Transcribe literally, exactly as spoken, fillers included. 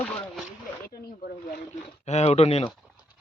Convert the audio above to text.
বড় হবে, বুঝলে? এটা নিয়ে বড় হবে আর দুটো। হ্যাঁ, ওটা নিয়ে নাও।